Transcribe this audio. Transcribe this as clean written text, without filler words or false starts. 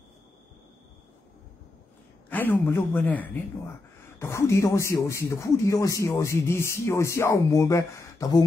အဲ့လိုမလုပ်ဘဲနဲ့ နင်တို့က တခုတည်းသော COC တခုတည်းသော COC ဒီ COC အောက်မှာပဲ တပုံ